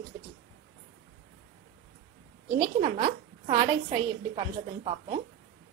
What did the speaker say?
இன்னைக்கு நம்ம காடை ஃப்ரை எப்படி பண்ணுறதுன்னு பார்ப்போம்.